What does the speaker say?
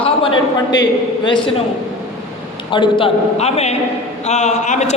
రాహాబు అనేటువంటి వేశ్యను అడుగుతారు. ఆమె.